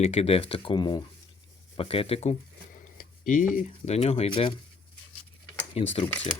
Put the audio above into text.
Іде в такому пакетику, і до нього йде інструкція.